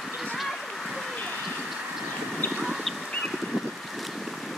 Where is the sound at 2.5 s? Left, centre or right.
Centre.